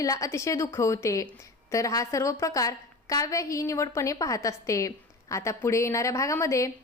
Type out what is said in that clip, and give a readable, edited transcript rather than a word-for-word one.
अतिशय दुःख होते. तर हा सर्व प्रकार काव्या ही निवडपणे पाहत असते. आता पुढे येणाऱ्या भागामध्ये.